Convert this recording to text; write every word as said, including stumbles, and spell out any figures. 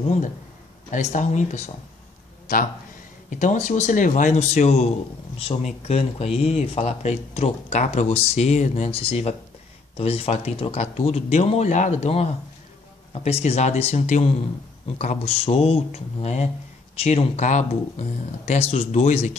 Ela está ruim, pessoal, tá? Então, se você levar aí no seu, no seu mecânico aí, falar para ele trocar para você, né? Não sei se ele vai, talvez ele fale que tem que trocar tudo, dê uma olhada, dê uma, uma pesquisada aí se não tem um, um cabo solto, não é? Tira um cabo, uh, testa os dois aqui.